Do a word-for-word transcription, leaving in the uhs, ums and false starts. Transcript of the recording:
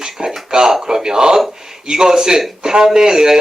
수식하니까 그러면 이것은 탐에 의하여.